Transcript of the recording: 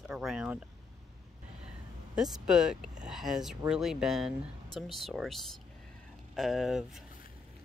Around. This book has really been some source of